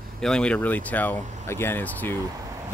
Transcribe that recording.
The only way to really tell, again, is to